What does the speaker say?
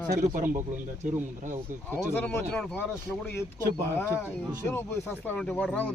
చెరువు పరంబోకులు ఉందా? చెరువు ముందర ఒక అవసరం వచ్చిన ఫారెస్ట్ లో కూడా ఎత్తుకో. చెరువు పోయి సస్తామంటే వాడు రావద్దు.